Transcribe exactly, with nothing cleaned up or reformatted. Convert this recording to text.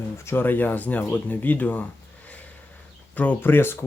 Вчора я зняв одне відео про оприску.